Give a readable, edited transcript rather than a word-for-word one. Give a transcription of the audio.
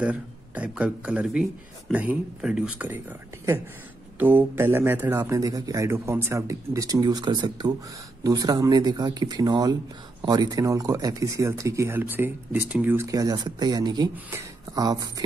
Type का colour भी नहीं प्रोड्यूस करेगा। ठीक है, तो पहला मेथड आपने देखा कि आइडोफॉर्म से आप डिस्टिंग्विश कर सकते हो। दूसरा हमने देखा कि फिनॉल और इथेनॉल को FeCl3 की हेल्प से डिस्टिंग्विश किया जा सकता है, यानी कि आप